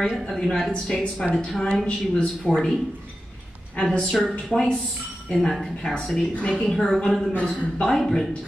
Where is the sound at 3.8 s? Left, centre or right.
Centre.